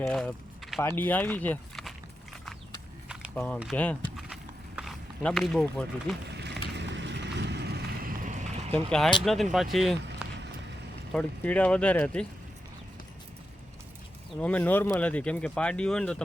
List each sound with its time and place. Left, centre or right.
0.0 s speech: centre
3.1 s walk: centre
4.8 s speech: centre
6.2 s a sound: right
6.7 s run: right
8.7 s speech: centre
11.1 s speech: centre
14.3 s speech: centre